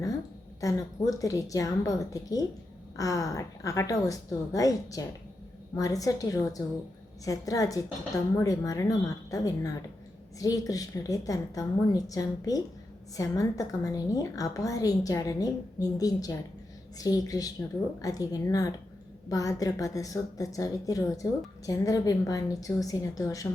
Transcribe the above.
తన కూతురి జాంబవతికి ఆ ఆట వస్తువుగా ఇచ్చాడు. మరుసటి రోజు సత్రాజిత్తు తమ్ముడి మరణవార్త విన్నాడు. శ్రీకృష్ణుడే తన తమ్ముణ్ణి చంపి శమంతకమణిని అపహరించాడని నిందించాడు. శ్రీకృష్ణుడు అది విన్నాడు. భాద్రపద శుద్ధ చవితి రోజు చంద్రబింబాన్ని చూసిన దోషం.